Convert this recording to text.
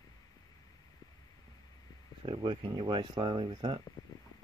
So working your way slowly with that.